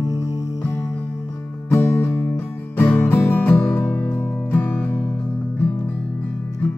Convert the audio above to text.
(no speech)